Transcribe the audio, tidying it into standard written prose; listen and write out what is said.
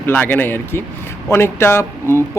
লাগে নাই আর কি, অনেকটা।